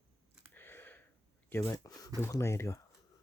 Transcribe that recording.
เก็บไว้ดูข้างในดีกว่า